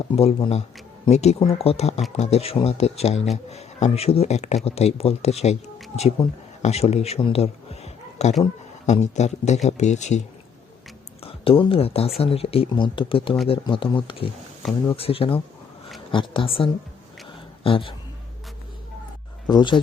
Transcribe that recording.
বলবো না, মেয়েটি কোনো কথা আপনাদের শোনাতে চাই না। আমি শুধু একটা কথাই বলতে চাই, জীবন আসলেই সুন্দর, কারণ আমি তার দেখা পেয়েছি। তো বন্ধুরা, তাহসানের এই মন্তব্যে তোমাদের মতামত কি কমেন্ট বক্সে জানাও। আর তাহসান আর রোজা।